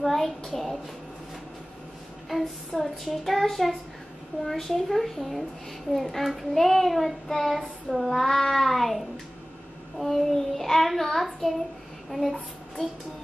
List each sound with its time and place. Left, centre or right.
0.0 s a sound: centre
0.5 s a child's voice: centre
2.2 s child singing: centre
4.5 s a child's voice: centre
8.1 s a child's voice: centre
10.0 s child singing: centre
12.1 s a child's voice: centre